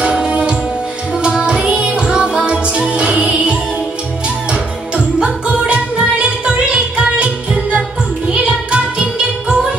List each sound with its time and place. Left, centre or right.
0.0 s music: right